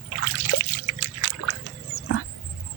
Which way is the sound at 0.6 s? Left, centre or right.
Left.